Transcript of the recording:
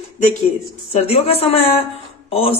देखिए, सर्दियों का समय है और।